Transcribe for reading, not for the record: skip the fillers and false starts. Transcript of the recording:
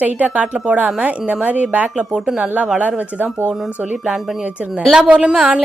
ஸ்ட்ரைட்டாக காட்டில் போடாமல் இந்த மாதிரி பேக்கில் போட்டு நல்லா வளர வச்சு தான் போடணும்னு சொல்லி பிளான் பண்ணி வச்சிருந்தேன். எல்லா பொருளுமே.